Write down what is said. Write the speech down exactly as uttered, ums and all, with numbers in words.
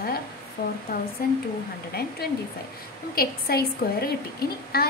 Four thousand two hundred and twenty five. നമുക്ക് X I square കിട്ടി. ഇനി ആ.